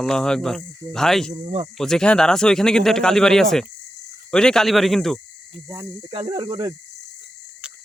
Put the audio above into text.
আল্লাহু আকবার। ভাই, ও যেখানে দাঁড়াচ্ছে ওইখানে কিন্তু একটা কালীবাড়ি আছে, ওইটাই কালীবাড়ি কিন্তু। জানি। কালীবাড়ি কোথায়?